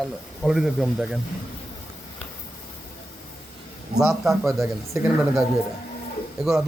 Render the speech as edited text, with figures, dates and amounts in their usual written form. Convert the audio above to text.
Quality কীরকম দেখেন, জাত কাক কয় দেখেন, সেকেন্ড ব্যান্ডের গাভি এটা। এগুলো।